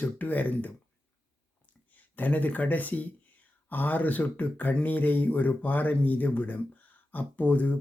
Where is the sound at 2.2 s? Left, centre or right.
Left.